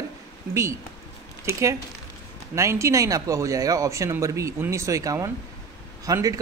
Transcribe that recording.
B. ठीक है, 99 आपका हो जाएगा option number B, 1951। 100 का।